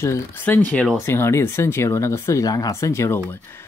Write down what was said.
是僧伽罗，圣赫利僧伽罗那个斯里兰卡僧伽罗文。